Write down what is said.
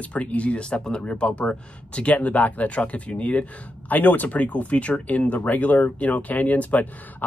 It's pretty easy to step on the rear bumper to get in the back of that truck if you need it. I know it's a pretty cool feature in the regular, you know, Canyons, but